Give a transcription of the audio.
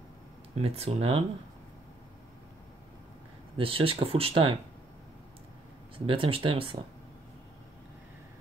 מצונן זה 6 כפול 2, זה בעצם 12.